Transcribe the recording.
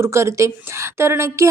करते. तर नक्की.